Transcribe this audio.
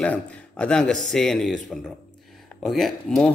அதான் அங்கே சேன்னு யூஸ் பண்ணுறோம். ஓகே.